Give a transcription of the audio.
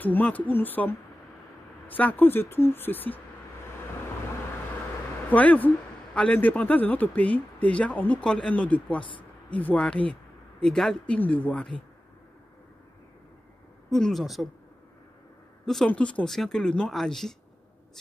Tourmente où nous sommes, c'est à cause de tout ceci. Voyez-vous, à l'indépendance de notre pays, déjà, on nous colle un nom de poisse. Ivoirien. Égal, il ne voit rien. Où nous en sommes? Nous sommes tous conscients que le nom agit.